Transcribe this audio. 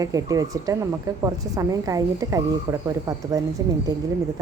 കെട്ടി വെച്ചിട്ട് നമുക്ക് കുറച്ച് സമയം കഴിഞ്ഞിട്ട് കഴുകി കൊടുക്കാം. ഒരു 10-15 മിനിറ്റെങ്കിലും ഇത്.